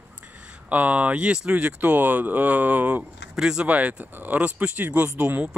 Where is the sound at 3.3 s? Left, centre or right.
Centre.